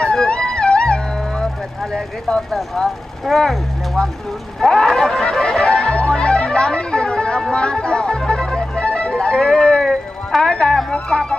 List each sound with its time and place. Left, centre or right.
0.0 s music: centre
2.5 s speech: centre
4.6 s music: centre
9.8 s a sound: centre
10.9 s speech: centre